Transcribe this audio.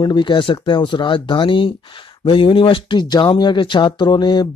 भी कह सकते हैं, उस राजधानी में यूनिवर्सिटी जामिया के छात्रों ने।